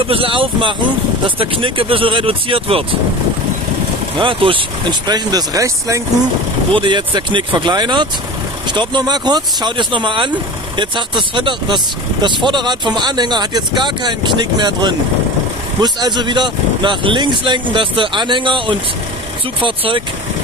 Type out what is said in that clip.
Ein bisschen aufmachen, dass der Knick ein bisschen reduziert wird. Ja, durch entsprechendes Rechtslenken wurde jetzt der Knick verkleinert. Stopp nochmal kurz, schau dir es nochmal an. Jetzt hat das Vorderrad vom Anhänger hat jetzt gar keinen Knick mehr drin. Muss also wieder nach links lenken, dass der Anhänger und Zugfahrzeug